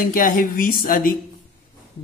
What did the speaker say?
संख्या आहे 20 अधिक.